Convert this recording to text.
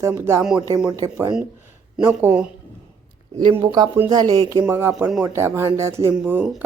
जा मोठे मोठे पण नको. लिंबू कापून झाले की मग आपण मोठ्या भांड्यात लिंबू.